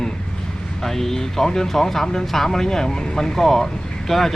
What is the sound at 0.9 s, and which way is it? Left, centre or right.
Speech, centre.